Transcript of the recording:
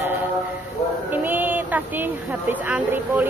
Ini tadi habis antri poli.